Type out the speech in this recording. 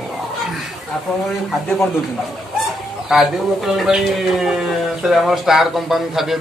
ଆପଣଙ୍କର ଏ ଖାଦ୍ୟ କ'ଣ ଦେଉଛନ୍ତି? ଖାଦ୍ୟ ବର୍ତ୍ତମାନ ପାଇଁ ସେ ଆମର ଷ୍ଟାର କମ୍ପାନୀ ଖାଦ୍ୟ।